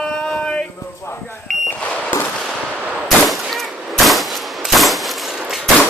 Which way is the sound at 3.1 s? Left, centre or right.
Centre.